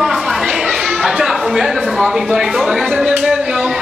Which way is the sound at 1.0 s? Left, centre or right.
Centre.